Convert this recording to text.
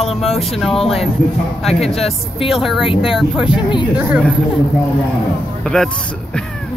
Emotional, and I could just feel her right there pushing me through. That's.